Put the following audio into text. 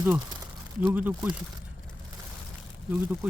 여기도 꽃이, 여기도 꽃.